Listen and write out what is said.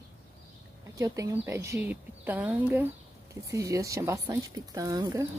Aqui eu tenho um pé de pitanga, que esses dias tinha bastante pitanga.